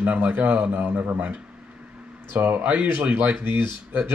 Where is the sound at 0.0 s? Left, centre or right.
Right.